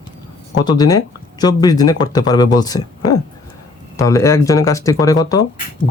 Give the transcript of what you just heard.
কত দিনে? 24 দিনে করতে পারবে বলছে। হ্যাঁ, তাহলে একজনের কাজটি করে কত?